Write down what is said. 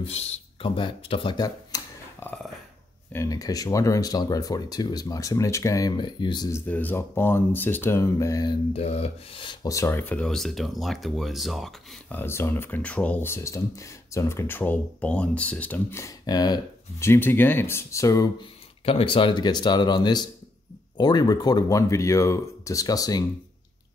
Combat, stuff like that. And in case you're wondering, Stalingrad 42 is Mark Simonitch game. It uses the Zoc Bond system and, oh, sorry for those that don't like the word Zoc, Zone of Control system, Zone of Control Bond system, GMT Games. So kind of excited to get started on this. Already recorded one video discussing